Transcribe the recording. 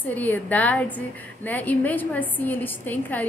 Seriedade, né? E mesmo assim eles têm carinho.